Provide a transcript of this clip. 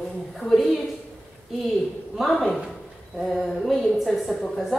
Хворіють, і мами, ми їм це все показали.